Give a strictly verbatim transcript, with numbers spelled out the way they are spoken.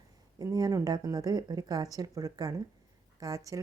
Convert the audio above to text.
ഇന്ന് ഞാൻ ഉണ്ടാക്കുന്നത് ഒരു കാച്ചിൽ പുഴുക്കാണ്. കാച്ചിൽ.